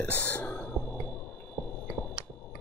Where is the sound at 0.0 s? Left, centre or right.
Left.